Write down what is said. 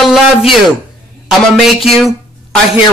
Love you. I'm going to make you a hero.